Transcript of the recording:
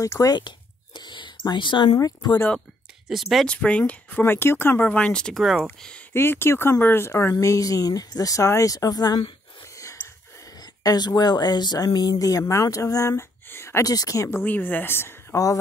Really quick, my son Rick put up this bedspring for my cucumber vines to grow. These cucumbers are amazing. The size of them, as well as, I mean, the amount of them. I just can't believe this. All